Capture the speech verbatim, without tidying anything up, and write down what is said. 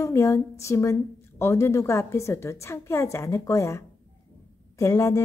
키우면 짐은 어느 누구 앞에서도 창피하지 않을 거야. 델라는.